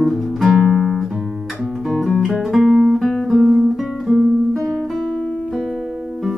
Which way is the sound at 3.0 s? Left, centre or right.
Centre.